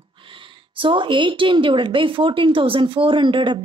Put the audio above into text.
So 18 divided by 14,400.